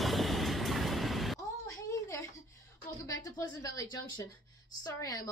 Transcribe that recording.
Oh, hey there. Welcome back to Pleasant Valley Junction. Sorry I'm